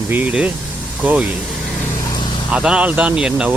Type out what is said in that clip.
வீடு கோயில். அதனால்தான் என்னவோ.